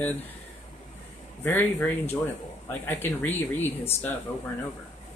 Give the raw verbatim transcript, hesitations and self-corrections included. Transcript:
Very, very enjoyable. Like, I can reread his stuff over and over.